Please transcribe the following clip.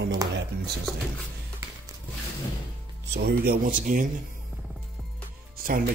Don't know what happened since then. So here we go once again. It's time to make